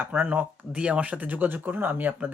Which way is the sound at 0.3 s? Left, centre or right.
Right.